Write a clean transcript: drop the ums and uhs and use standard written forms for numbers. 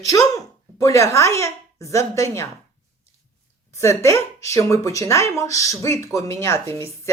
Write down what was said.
В чому полягає завдання? Це те, що ми починаємо швидко міняти місця.